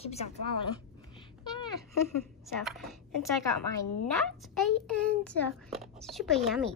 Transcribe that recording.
Keeps on falling. So since I got my nuts in, so it's super yummy.